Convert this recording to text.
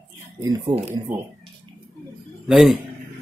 Info, info. Nah ini.